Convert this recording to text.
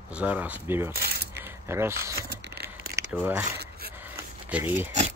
За раз берет. Раз, два, три.